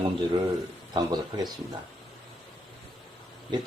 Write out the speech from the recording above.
금주를 당부하도록 하겠습니다. 이게